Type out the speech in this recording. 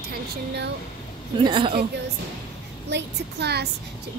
Detention note. No. This kid goes, late to class.